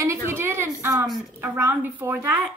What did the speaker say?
And if you did a round before that,